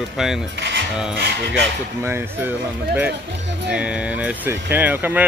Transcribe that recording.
Painted. Just got to put the main seal on the back, and that's it. Cam, come here.